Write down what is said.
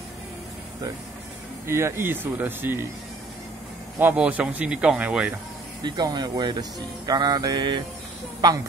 对，伊的意思就是，我无相信你讲的话啦，你讲的话就是敢若咧放。